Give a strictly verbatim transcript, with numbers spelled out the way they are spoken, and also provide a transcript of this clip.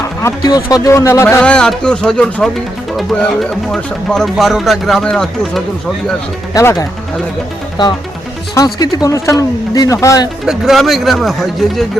আত্মীয় স্বজন এলাকা? মেলায় আত্মীয় স্বজন সবই, বারো বারোটা গ্রামের আত্মীয় স্বজন সবই আসে। এলাকায়। এলাকায়। তা সাংস্কৃতিক অনুষ্ঠান দিন হয়? ওটা গ্রামে গ্রামে হয়, যে যে।